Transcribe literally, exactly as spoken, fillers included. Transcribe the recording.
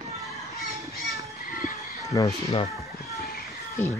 No, no. Hey.